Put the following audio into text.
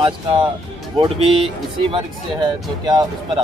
समाज का वोट भी इसी वर्ग से है, तो क्या उस पर?